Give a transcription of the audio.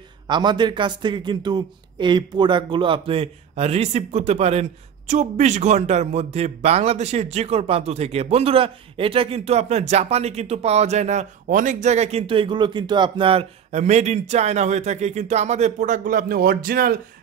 আমাদের কাছ থেকে কিন্তু এই প্রোডাক্টগুলো আপনি রিসিভ করতে পারেন 24 ঘন্টার মধ্যে বাংলাদেশের যে কোনো প্রান্ত থেকে। বন্ধুরা, এটা কিন্তু আপনার জাপানে কিন্তু পাওয়া যায় না, অনেক জায়গায় কিন্তু এগুলো কিন্তু আপনার মেড ইন চায়না হয়ে থাকে, কিন্তু আমাদের প্রোডাক্টগুলো আপনি অরিজিনাল।